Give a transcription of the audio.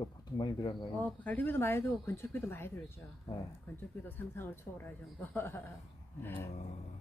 보통 많이 들어간 거예요. 관리비도 많이 들고 건축비도 많이 들죠. 네. 건축비도 상상을 초월할 정도.